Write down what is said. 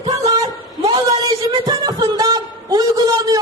Politikalar Molla rejimi tarafından uygulanıyor.